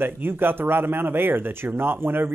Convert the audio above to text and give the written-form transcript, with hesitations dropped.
That you've got the right amount of air, that you're not went over.